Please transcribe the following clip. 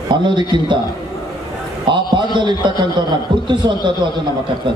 ಅನ್ನೋದಕ್ಕಿಂತ ಆ ಭಾಗದಲ್ಲಿರ್ತಕ್ಕಂಥವ್ರನ್ನ ಗುರುತಿಸುವಂಥದ್ದು ಅದು ನಮ್ಮ ಕರ್ತವ್ಯ.